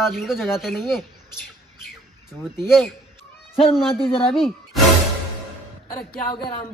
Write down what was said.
आदमी को जगाते नहीं है। चूतिए, शर्म ना आती जरा भी। अरे क्या हो गया राम?